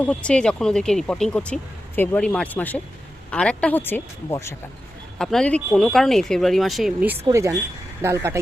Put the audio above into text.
হচ্ছে যখন ওদেরকে রিপোর্টিং করছি ফেব্রুয়ারি মার্চ মাসে, আর একটা হচ্ছে বর্ষাকাল। আপনারা যদি কোনো কারণে ফেব্রুয়ারি মাসে মিস করে যান ডাল কাটাই।